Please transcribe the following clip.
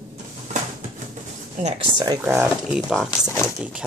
Next, I grabbed a box of the